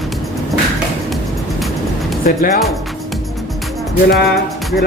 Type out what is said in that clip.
เสร็จแล้ว เวลา